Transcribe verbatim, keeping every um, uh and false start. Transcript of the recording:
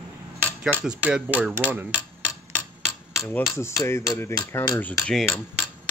Got this bad boy running, and let's just say that it encounters a jam.